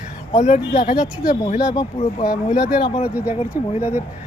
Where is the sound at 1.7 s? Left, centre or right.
Centre.